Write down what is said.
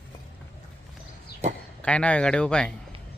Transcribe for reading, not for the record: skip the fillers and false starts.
काय नाव आहे गाडी उभा आहे?